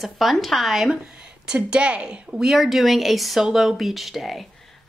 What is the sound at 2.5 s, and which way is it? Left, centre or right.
A woman's voice, centre.